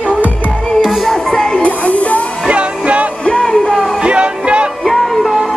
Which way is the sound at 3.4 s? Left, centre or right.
Centre.